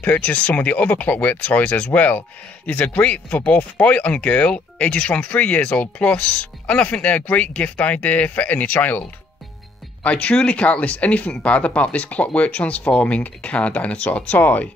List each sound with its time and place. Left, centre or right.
0.0 s speech: left
10.0 s speech: left